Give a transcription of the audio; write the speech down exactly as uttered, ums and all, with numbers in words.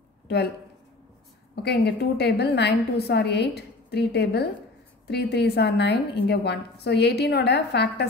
Twelve. Okay, இங்கே two table nine twos are eight, three table three threes are nine, இங்கே one. So எயிட்டீனோட factors.